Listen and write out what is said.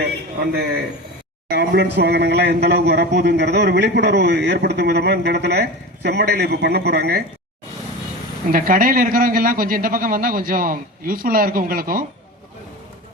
அந்த ஆம்புலன்ஸ் வாகனங்கள்லாம் எந்த அளவுக்கு வரப்போகுதுங்கிறத ஒரு விழிப்புணர்வு ஏற்படுத்தும் விதமா இந்த இடத்துல செம்மடையில இப்ப பண்ண போறாங்க. இந்த கடையில் இருக்கிறவங்க எல்லாம் கொஞ்சம் இந்த பக்கம் வந்தால் கொஞ்சம் யூஸ்ஃபுல்லாக இருக்கும் உங்களுக்கும்.